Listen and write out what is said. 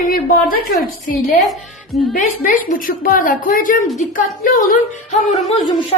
Bir bardak ölçüsüyle 5-5,5 bardak koyacağım. Dikkatli olun, hamurumuz yumuşak.